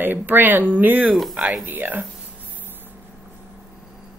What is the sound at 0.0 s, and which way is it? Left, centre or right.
Speech, right.